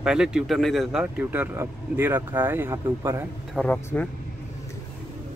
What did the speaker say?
पहले ट्विटर नहीं देता था, ट्विटर अब दे रखा है, यहाँ पे ऊपर है थार रॉक्स में।